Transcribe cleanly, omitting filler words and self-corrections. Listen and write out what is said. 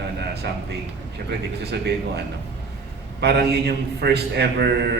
Na something. Siyempre, hindi ko sasabihin kung ano. Parang yun yung first ever.